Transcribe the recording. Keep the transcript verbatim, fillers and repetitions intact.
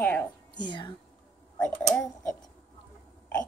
Yeah.